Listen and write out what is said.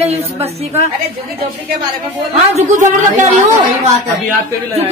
इस बस्ती का। अरे झुग्गी झोपड़ी के बारे में बोल। हाँ, झुग्गी झोपड़ी तो कह रही हूँ। अभी आपके भी।